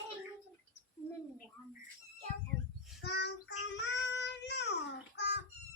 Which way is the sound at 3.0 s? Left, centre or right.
Left.